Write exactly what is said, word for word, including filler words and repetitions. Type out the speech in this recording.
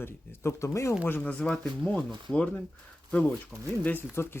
Тобто ми його можемо називати монофлорним пилочком. Він десь відсотків.